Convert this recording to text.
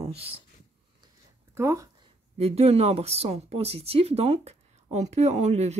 D'accord? Les deux nombres sont positifs, donc on peut enlever.